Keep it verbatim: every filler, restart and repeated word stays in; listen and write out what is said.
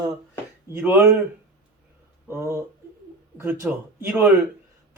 일월 어 그렇죠. 일월.